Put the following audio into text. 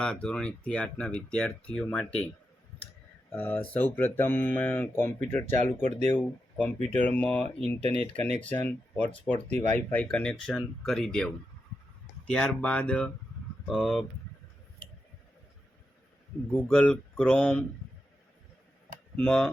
ધોરણ 1થી 8ના વિદ્યાર્થીઓ માટે સૌપ્રથમ કોમ્પ્યુટર ચાલુ કરી દેવું. કોમ્પ્યુટરમાં ઇન્ટરનેટ કનેક્શન, હોટસ્પોટથી વાઈફાઈ કનેક્શન કરી દેવું. ત્યારબાદ ગૂગલ ક્રોમમાં.